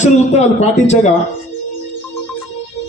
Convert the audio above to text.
సూత్రాలు పాటించగా.